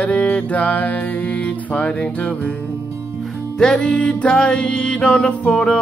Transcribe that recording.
Daddy died fighting to be. Daddy died on the 4th.